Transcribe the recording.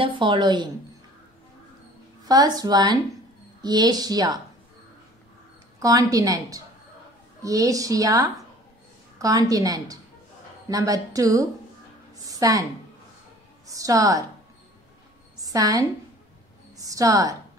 The following. First one, Asia continent. Asia continent. Number 2, sun, star, sun, star.